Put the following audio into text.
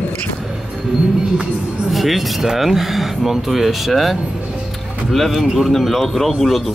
Filtr ten montuje się w lewym górnym rogu lodówki.